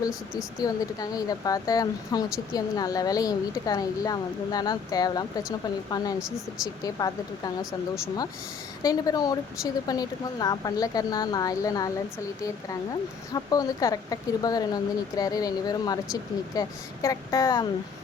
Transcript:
சுற்றி சுற்றி வந்துட்டு இருக்காங்க. இதை பார்த்த அவங்க சித்தி வந்து நல்ல வேளை என் வீட்டுக்காரன் இல்லை, அவன் வந்திருந்தானா தேவையில்லாம பிரச்சனை பண்ணியிருப்பான்னு நினச்சி சிரிச்சுக்கிட்டே பார்த்துட்டு இருக்காங்க சந்தோஷமாக. ரெண்டு பேரும் ஓடி பிடிச்சி இது பண்ணிட்டு இருக்கும்போது நான் பண்ணல கருணா, நான் இல்லை நான் இல்லைன்னு சொல்லிகிட்டே இருக்கிறாங்க. அப்போ வந்து கரெக்டாக கிருபாகரன் வந்து நிற்கிறாரு. ரெண்டு பேரும் மறைச்சிட்டு நிற்க கரெக்டாக.